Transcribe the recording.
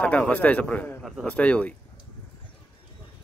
First stage പോയി.